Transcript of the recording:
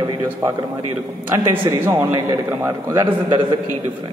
Videos பார்க்குற மாதிரி இருக்கும். அண்ட் டெஸ்ட் சீரிஸும் ஆன்லைனில் எடுக்கிற மாதிரி இருக்கும். That is the key difference.